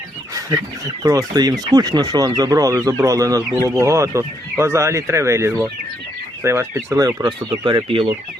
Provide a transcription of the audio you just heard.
Просто їм скучно, що он забрали, забрали, нас було багато. А взагалі три вилізло. Це я вас підселив просто до перепілок.